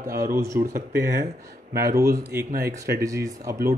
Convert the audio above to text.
रोज़ जुड़ सकते हैं। मैं रोज़ एक ना एक स्ट्रेटजीज अपलोड।